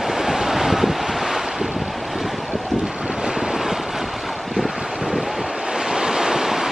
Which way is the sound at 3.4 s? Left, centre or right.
Centre.